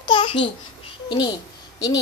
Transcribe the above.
Nih, ini.